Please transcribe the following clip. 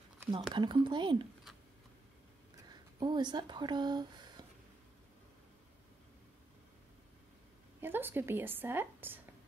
Not gonna complain. Oh, is that part of... Yeah, those could be a set.